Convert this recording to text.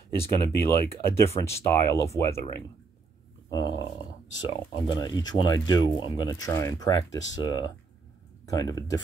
is going to be like a different style of weathering. So I'm going to, each one I do, I'm going to try and practice kind of a different.